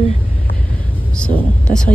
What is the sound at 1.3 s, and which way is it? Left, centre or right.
Speech, right.